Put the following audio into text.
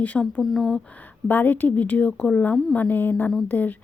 সম্পূর্ণ বাড়িটি ভিডিও করলাম, মানে নানুদের।